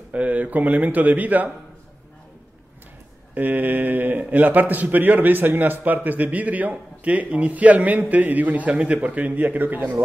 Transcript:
como elemento de vida. En la parte superior, veis, hay unas partes de vidrio que inicialmente, y digo inicialmente porque hoy en día creo que ya no lo